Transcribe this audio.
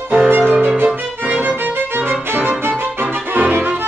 (no speech)